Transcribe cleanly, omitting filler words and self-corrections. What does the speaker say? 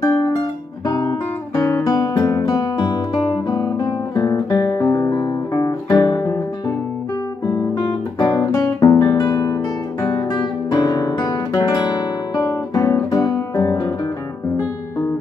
(no speech)